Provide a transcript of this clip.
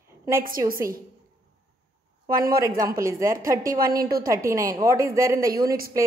Next you see, one more example is there, 31 into 39. What is there in the units place?